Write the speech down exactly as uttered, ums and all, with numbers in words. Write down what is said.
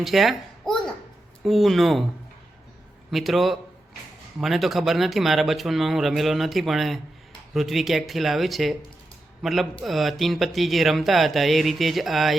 છે આ? ઉનો. ઉનો. મિત્રો, મને તો ખબર નથી, મારા બચપનમાં હું રમેલો નથી, પણ ઋત્વી ક્યાંકથી લાવે છે. મતલબ અ, તીન પત્તી જે રમતા હતા એ રીતે જ આ.